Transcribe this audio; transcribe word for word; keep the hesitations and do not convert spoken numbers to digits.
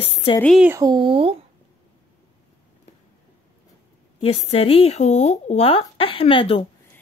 يستريح يستريح وأحمد.